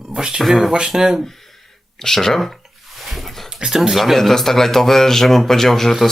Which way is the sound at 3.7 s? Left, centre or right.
Centre.